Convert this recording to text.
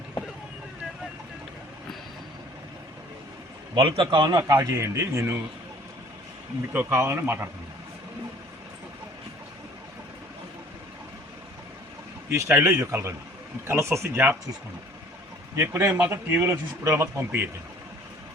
Bulk కావాలన్నా call చేయండి, నేను మీకు కావాలని మాట్లాడుతున్నాను. ఈ స్టైల్లో ఇది కలర్ అండి. కలర్స్ వస్తే జాగ్రత్త చూసుకోండి. ఎప్పుడైనా మాత్రం టీవీలో చూసి ఇప్పుడు మాత్రం పంపించండి.